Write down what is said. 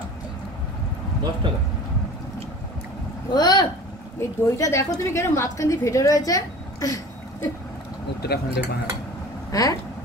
10 টাকা। ও এই দইটা দেখো তুমি কেন মাঝখান দিয়ে ফেটে রয়েছে। উত্তরাখণ্ডের পাহাড়। হ্যাঁ।